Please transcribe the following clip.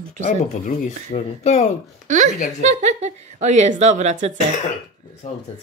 Albo po drugiej stronie. To widać, że O jest, dobra, CC. Są CC.